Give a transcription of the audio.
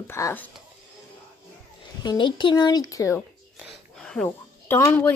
Passed. In 1892, Don.